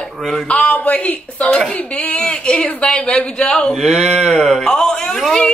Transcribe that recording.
Really? Oh, but so is he big and his name Baby Joe? Yeah. OMG.